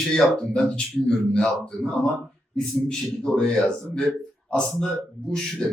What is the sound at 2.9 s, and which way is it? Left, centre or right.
A man's voice, centre.